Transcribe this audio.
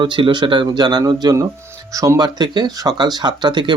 ছিল সেটা জানানোর জন্য। সোমবার থেকে সকাল 7টা থেকে।